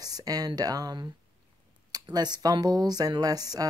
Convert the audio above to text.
And less fumbles and less